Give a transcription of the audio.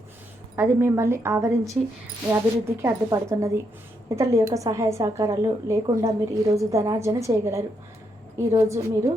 అది మిమ్మల్ని ఆవరించి మీ అభివృద్ధికి అడ్డుపడుతున్నది. ఇతరుల యొక్క సహాయ సహకారాలు లేకుండా మీరు ఈరోజు ధనార్జన చేయగలరు. ఈరోజు మీరు.